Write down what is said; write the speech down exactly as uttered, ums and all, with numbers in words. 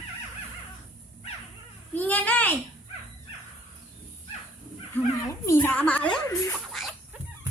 มีเงินไหม เอามาแล้วมีนามาแล้วมีนามาแล้ว